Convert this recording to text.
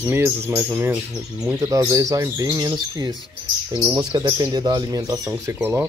Meses mais ou menos. Muitas das vezes vai bem menos que isso. Tem umas que, a depender da alimentação que você coloca,